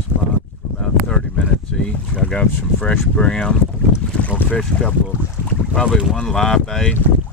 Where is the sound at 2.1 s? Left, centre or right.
Left.